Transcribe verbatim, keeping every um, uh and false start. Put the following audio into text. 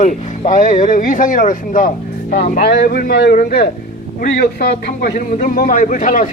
마애 열애 의상이라고 했습니다. 자, 마애불 마애 그런데 우리 역사 탐구하시는 분들은 뭐 마애불 잘 아시.